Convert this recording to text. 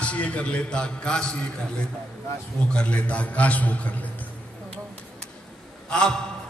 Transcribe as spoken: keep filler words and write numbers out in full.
ये कर लेता, काश ये कर लेता, काश वो कर लेता, काश वो कर लेता। आप।